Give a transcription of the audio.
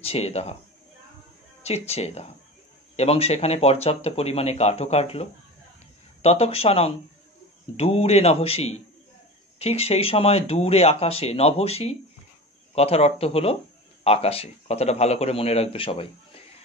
ছেদঃ, চিচ্ছেদঃ, এবং সেখানে পর্যাপ্ত পরিমাণে কাঠও কাটল। ততক্ষণং দূরে নভসি, ঠিক সেই সময় দূরে আকাশে, নভসি কথার অর্থ হলো আকাশে, কথাটা ভালো করে মনে রাখবে সবাই।